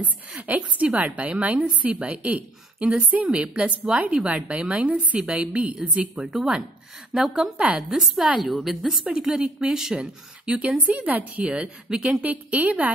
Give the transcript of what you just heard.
X divided by minus c by a. In the same way, plus y divided by minus c by b is equal to 1. Now compare this value with this particular equation. You can see that here we can take a value.